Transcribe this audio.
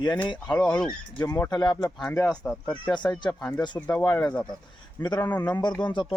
याने हळूहळू जे मोठाल्या आपल्या फांद्या असतात तर त्या साईजच्या फांद्यासुद्धा वाळल्या जातात. मित्रांनो, नंबर 2चा.